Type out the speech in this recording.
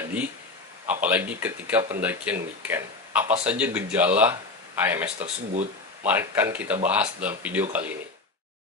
Apalagi ketika pendakian weekend. Apa saja gejala AMS tersebut? Mari kita bahas dalam video kali ini.